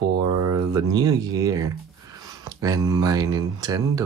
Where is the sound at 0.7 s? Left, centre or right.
Centre.